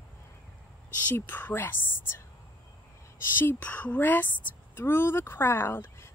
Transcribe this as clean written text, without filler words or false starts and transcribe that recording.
She pressed. She pressed through the crowd.